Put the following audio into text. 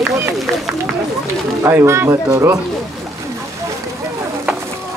Ai următorul.